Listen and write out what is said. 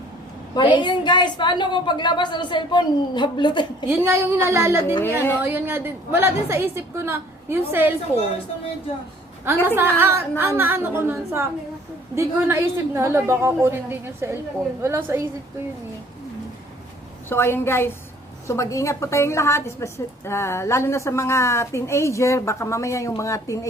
Mali yun guys. Paano kung paglabas ng cellphone, hablutin? Yun nga yung inalala din ni ano, yun nga din. Wala din sa isip ko na yung cellphone. Ang naano ko nun sa, di ko naisip na, hala, baka kunin din yung cellphone. Wala sa isip ko yun eh. So ayun guys. So mag-ingat po tayong lahat, especially, lalo na sa mga teenager, baka mamaya yung mga teenager.